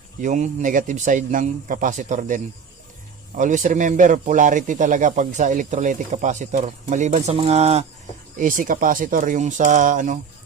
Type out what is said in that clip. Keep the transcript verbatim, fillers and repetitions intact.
Yung negative side ng capacitor din. Always remember, polarity talaga pag sa electrolytic capacitor. Maliban sa mga A C capacitor, yung sa ano,